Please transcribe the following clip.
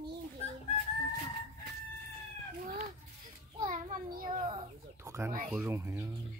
Tus qab no quav zoo heev.